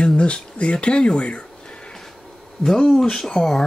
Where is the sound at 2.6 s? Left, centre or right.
Centre.